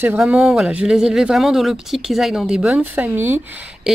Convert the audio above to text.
C'est vraiment, voilà, je les élevais vraiment dans l'optique qu'ils aillent dans des bonnes familles.